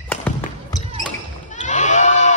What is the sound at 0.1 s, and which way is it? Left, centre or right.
Basketball bounce, centre.